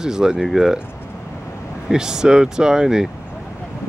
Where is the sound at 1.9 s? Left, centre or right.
Centre.